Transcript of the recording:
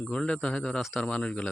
ঘুরলে তো হয়তো রাস্তার মানুষগুলো।